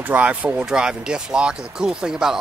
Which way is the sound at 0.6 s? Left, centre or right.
Centre.